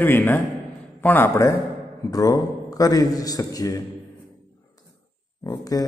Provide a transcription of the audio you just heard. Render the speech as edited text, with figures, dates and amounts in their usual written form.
ફેરવીને પણ આપણે ડ્રો કરી શકીએ. ઓકે.